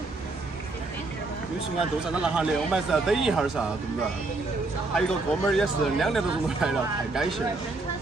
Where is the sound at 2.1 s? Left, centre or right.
Centre.